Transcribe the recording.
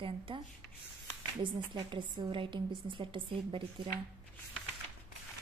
ಅಂತ. Business letters, writing business letters ಹೇಗೆ ಬರೀತೀರಾ?